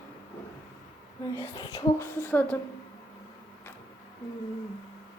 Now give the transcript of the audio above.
Ay, çok susadım.